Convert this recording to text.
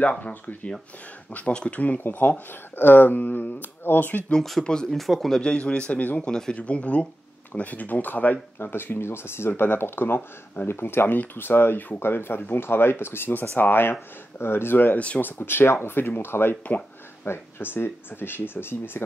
Large, hein, ce que je dis, hein. Donc, je pense que tout le monde comprend. Ensuite, donc, se pose, une fois qu'on a bien isolé sa maison, qu'on a fait du bon boulot, qu'on a fait du bon travail, hein, parce qu'une maison, ça s'isole pas n'importe comment, hein, les ponts thermiques, tout ça, il faut quand même faire du bon travail, parce que sinon ça sert à rien. L'isolation, ça coûte cher, on fait du bon travail, point. Ouais, je sais, ça fait chier ça aussi, mais c'est comme